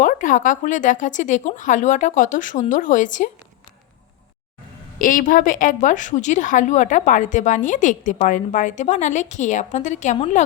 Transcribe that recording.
ঢাকা খুলে দেখাচ্ছি, দেখুন হালুয়াটা কত সুন্দর হয়েছে। এইভাবে একবার সুজির হালুয়াটা বাড়িতে বানিয়ে দেখতে পারেন। বাড়িতে বানালে খেয়ে আপনাদের কেমন লাগবে?